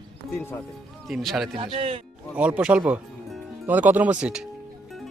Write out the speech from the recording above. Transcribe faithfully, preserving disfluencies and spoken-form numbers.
তিন সাড়ে তিন। তিন সাড়ে তিনের। অল্প স্বল্প। তোমাদের কত নম্বর সিট?